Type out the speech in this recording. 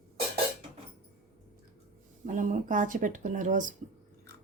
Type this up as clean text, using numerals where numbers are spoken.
మనము కాచి పెట్టుకున్న రోజ్.